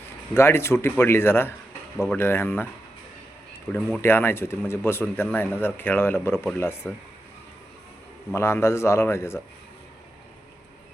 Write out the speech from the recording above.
गाडी छोटी पडली जरा बाबाड्या ह्यांना, थोडी मोठी आणायची होती, म्हणजे बसून त्यांना आहे ना जरा खेळवायला बरं पडलं असतं. मला अंदाजच आला नाही त्याचा.